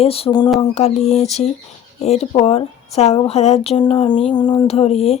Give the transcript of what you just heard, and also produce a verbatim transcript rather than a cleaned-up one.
শুকনো লঙ্কা নিয়েছি। এরপর শাক ভাজার জন্য আমি উনুন ধরিয়ে।